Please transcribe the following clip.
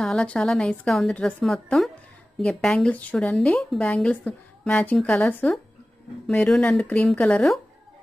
చాలా చాలా నైస్గా ఉంది డ్రెస్ మొత్తం. బ్యాంగిల్స్ చూడండి, bangles matching colours maroon and cream colour.